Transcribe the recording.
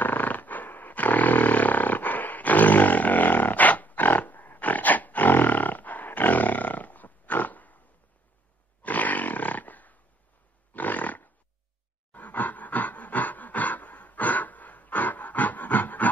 (no speech)